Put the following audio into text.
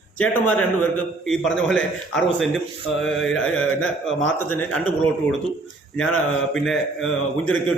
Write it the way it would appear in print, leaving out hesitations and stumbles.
ചേട്ടന്മാർ രണ്ടുപേർക്ക് ഈ പറഞ്ഞ പോലെ 60 സെൻറ്റും പിന്നെ മാത്തച്ചന് 2 പ്ലോട്ട് കൊടുത്തു. ഞാൻ പിന്നെ കുഞ്ചിറയ്ക്ക്.